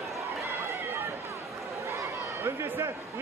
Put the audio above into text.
Önce sen.